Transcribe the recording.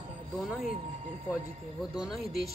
दोनों ही फौजी थे, वो दोनों ही देश।